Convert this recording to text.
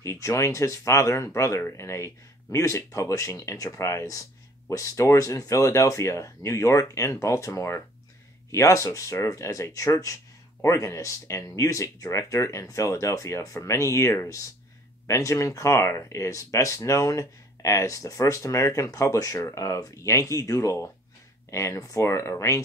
He joined his father and brother in a music publishing enterprise with stores in Philadelphia, New York, and Baltimore. He also served as a church organist and music director in Philadelphia for many years. Benjamin Carr is best known as the first American publisher of Yankee Doodle and for arranging.